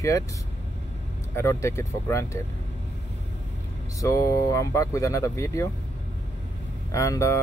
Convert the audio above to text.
I don't take it for granted. So I'm back with another video, and